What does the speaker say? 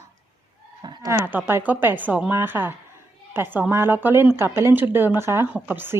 ต่อไปก็ 8 2 มาค่ะ 8 2 มาเราก็เล่นกลับไปเล่นชุดเดิมนะคะ 6 กับ